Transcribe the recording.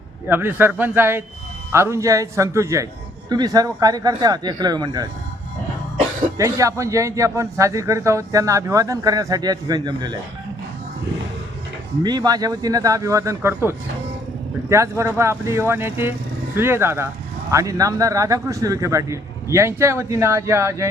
आपले सरपंच आहेत, अरुणजी आहेत, संतोषजी आहेत, तुम्ही सर्व कार्यकर्ते आहात एकलव्य मंडळाचे. त्यांची आपण जयंती आपण साजरी करीत आहोत. त्यांना अभिवादन करण्यासाठी या ठिकाणी जमलेलं आहे. मी माझ्या वतीनं तर अभिवादन करतोच, पण त्याचबरोबर आपले युवा नेते सुजयदादा आणि नामदार राधाकृष्ण विखे पाटील यांच्या वतीनं आज या जयंती.